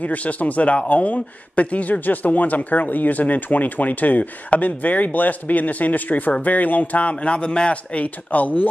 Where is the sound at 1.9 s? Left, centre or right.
Left.